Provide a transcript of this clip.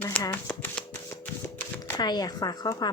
นะคะ ใครอยากฝากข้อความ